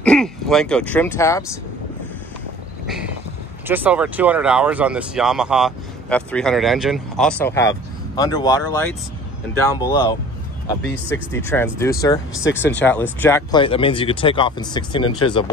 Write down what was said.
Lenco trim tabs. Just over 200 hours on this Yamaha F300 engine. Also have underwater lights, and down below a B60 transducer, 6-inch Atlas jack plate. That means you could take off in 16 inches of